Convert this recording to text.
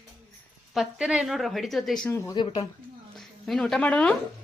ಪತ್ತೆನ ಏನ್ ನೋಡ್ರಿ, ಹೊಡಿತದ ಹೋಗೇ ಬಿಟ್ಟ. ನೀನು ಊಟ ಮಾಡೋಣ.